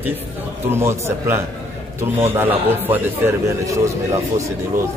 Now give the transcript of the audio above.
Tout le monde se plaint. Tout le monde a la bonne foi de faire bien les choses, mais la faute c'est de l'autre.